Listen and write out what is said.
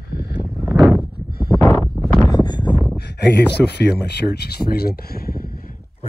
I gave Sophia my shirt. She's freezing.